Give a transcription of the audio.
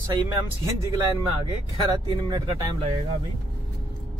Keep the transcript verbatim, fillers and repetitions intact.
सही में हम C N G की लाइन में आ गए, कह रहा तीन मिनट का टाइम लगेगा अभी।